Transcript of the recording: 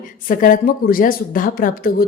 सकारात्मक ऊर्जा सुद्धा प्राप्त होते.